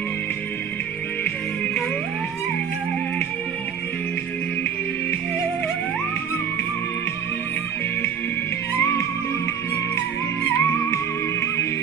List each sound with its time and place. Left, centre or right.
10.4 s music: left